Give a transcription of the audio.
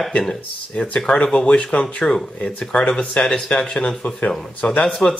Happiness. It's a card of a wish come true. It's a card of a satisfaction and fulfillment. So that's what